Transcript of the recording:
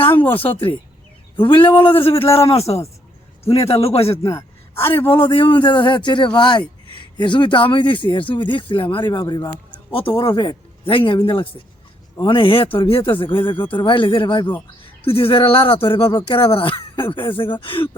কাম করছত রে রুবিল্লে বলো তোর ছবি লারা মারছস, তুই তার লোক পাইছত না। আরে বলো তো এমন যাচ্ছে রে ভাই, এর ছবি তো আমি দেখছি, এর ছবি দেখছিলাম। আরে বাপ রে বাপ, অত বড় পেট যাই না বিন্দা লাগছে। অনে হে তোর বিয়েতে আছে কয়েছে, তোর ভাইলে যে রে ভাইব তুই যে লারা তোর বাপ কেরা বেড়া কয়েছে।